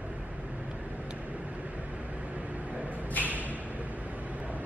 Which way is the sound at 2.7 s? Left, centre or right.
Right.